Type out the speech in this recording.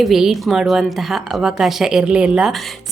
Weight ಮಾಡುವಂತಹ ಅವಕಾಶ ಇರಲಿಲ್ಲ.